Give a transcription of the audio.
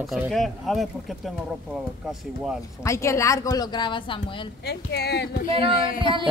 Así que, a ver por qué tengo ropa casi igual. Ay, qué largo lo graba Samuel. Es que lo Pero en realidad.